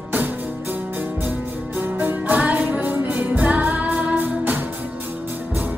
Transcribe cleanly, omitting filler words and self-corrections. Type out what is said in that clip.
I will be.